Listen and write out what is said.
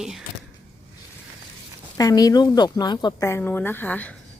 แปลงนี้ลูกดกน้อยกว่าแปลงนู้นนะคะ